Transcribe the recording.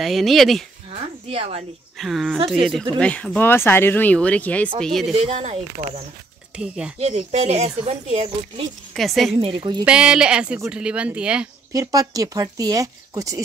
है नहीं यदि। हाँ दिया वाली। हाँ तो ये देखो भाई बहुत सारी रुई हो रखी है इस पे। ये देखो ले जाना एक पौधा ना। ठीक है। ये देख पहले ऐसे बनती है गुठली। कैसे? मेरे को ये पहले ऐसी गुठली बनती है, फिर पक के फटती है कुछ।